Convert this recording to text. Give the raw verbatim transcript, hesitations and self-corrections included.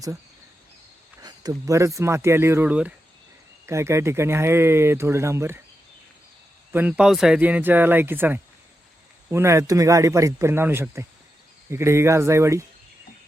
तर बरंच माती आली रोडवर, काय काय ठिकाणी आहे थोडं डांबर, पण पावसाळ्यात येण्याच्या लायकीचा नाही. उन्हाळ्यात तुम्ही गाडी पार इथपर्यंत आणू शकताय. इकडे ही गारजाईवाडी.